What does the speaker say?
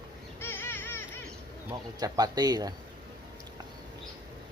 เหมาะกับจัดปาร์ตี้นะ